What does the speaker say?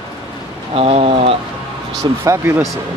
Some fabulous